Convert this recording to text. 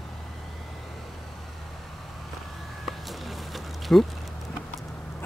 Oop.